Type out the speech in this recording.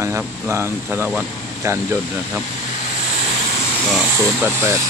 ครับร้านธนวัฒน์การยนต์นะครับ ก็088